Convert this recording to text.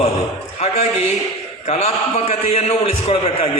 ಅದು. ಹಾಗಾಗಿ ಕಲಾತ್ಮಕತೆಯನ್ನು ಉಳಿಸ್ಕೊಳ್ಬೇಕಾಗಿದೆ.